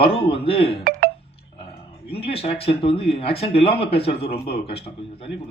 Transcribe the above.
வந்து English accent வந்து accent இல்லாமல் பேசுறது ரொம்ப கஷ்டம். கொஞ்சம் தண்ணி.